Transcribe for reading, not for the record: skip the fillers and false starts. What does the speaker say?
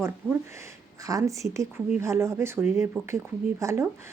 ভরপুর খান, শীতে খুবই ভালো হবে, শরীরের পক্ষে খুবই ভালো।